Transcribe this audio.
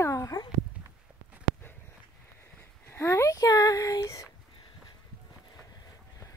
Are. Hi guys.